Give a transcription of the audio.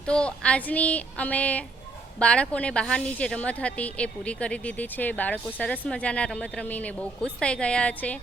તો આજની અમે બાળકોને બહારની જે રમત હતી એ પૂરી કરી દીધી છે. બાળકો સરસ મજાના રમત રમીને બહુ ખુશ થઈ ગયા છે.